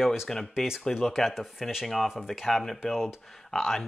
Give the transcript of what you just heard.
Is going to basically look at the finishing off of the cabinet build. I